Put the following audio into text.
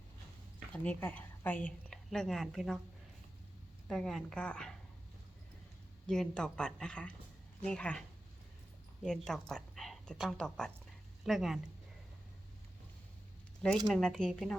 ตอนนี้ก็ไปเลิกงานพี่น้อง เลิกงานก็ ยืนตอกบัตรนะคะ นี่ค่ะ ยืนตอกบัตร จะต้องตอกบัตรเลิกงาน เหลืออีก1 นาทีพี่น้อง